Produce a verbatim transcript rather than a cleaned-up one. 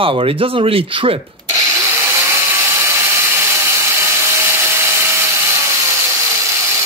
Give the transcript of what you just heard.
Power. It doesn't really trip.